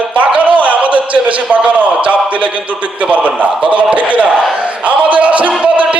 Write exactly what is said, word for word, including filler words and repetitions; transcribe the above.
পাকা নয়, আমাদের চেয়ে বেশি পাকা নয়, চাপ দিলে কিন্তু টিকতে পারবেন না। কথা ঠিক কিনা? আমাদের আশীর্বাদে।